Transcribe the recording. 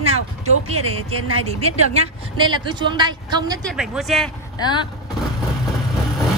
Nào chỗ kia để trên này để biết được nhá. Nên là cứ xuống đây, không nhất thiết phải mua xe. Đó.